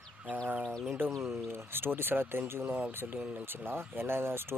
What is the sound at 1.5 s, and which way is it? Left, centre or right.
Speech, right.